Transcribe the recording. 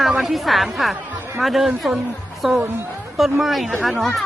วันที่3ค่ะ มาเดินโซนต้นไม้นะคะเนาะ